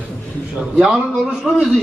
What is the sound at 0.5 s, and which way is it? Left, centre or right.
A man's voice, centre.